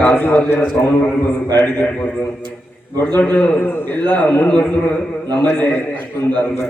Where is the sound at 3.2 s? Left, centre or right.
Centre.